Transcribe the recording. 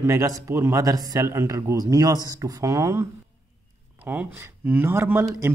Megaspore mother cell undergoes meiosis to form normal